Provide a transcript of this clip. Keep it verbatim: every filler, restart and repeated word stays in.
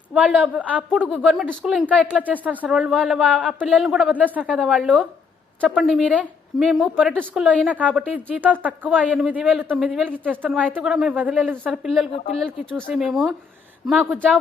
వాళ్ళు అప్- అప్పుడు గవర్నమెంట్ స్కూల్లో ఇంకా ఎట్లా చేస్తారు సార్ వాళ్ళు? వాళ్ళ వా- ఆ పిల్లల్ని కూడా వదిలేస్తారు కదా వాళ్ళు. చెప్పండి మీరే. మేము ప్రైవేట్ స్కూల్లో అయినా కాబట్టి జీతాలు తక్కువ, ఎనిమిది వేలు తొమ్మిది వేలకి చేస్తున్నాం. అయితే కూడా మేము వదిలేదు సార్ పిల్లలకి పిల్లలకి చూసి మేము మాకు జాబ్.